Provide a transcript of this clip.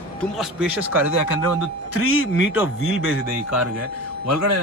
ತುಂಬ spacious car ಇದೆ, ಯಾಕಂದ್ರೆ ಒಂದು 3 metre wheel base ಇದೆ ಈ ಕಾರ್ಗೆ. ಒಳಗಡೆ.